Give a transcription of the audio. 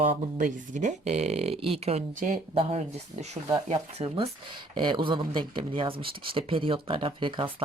Devamındayız yine. İlk önce daha öncesinde şurada yaptığımız uzanım denklemini yazmıştık. İşte periyotlardan, frekanslardan.